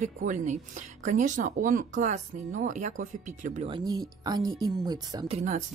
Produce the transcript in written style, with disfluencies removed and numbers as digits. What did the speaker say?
Прикольный. Конечно, он классный, но я кофе пить люблю, а не им мыться. 13.